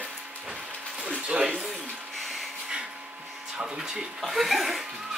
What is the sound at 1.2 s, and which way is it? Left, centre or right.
Speech, right.